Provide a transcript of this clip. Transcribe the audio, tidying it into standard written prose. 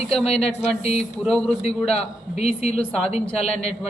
ఆర్థికమైనటువంటి పురోభివృద్ధి కూడా బీసీలు సాధించాలనేటువంటి.